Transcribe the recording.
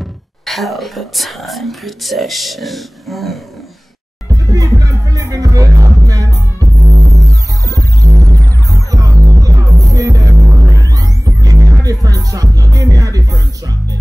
Palpatine protection. The people them for living a lot, man. Yo, see them, man. Give me a different track now. Give me a different track.